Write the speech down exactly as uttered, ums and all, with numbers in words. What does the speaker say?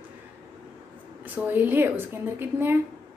Soil है उसके अंदर कितने?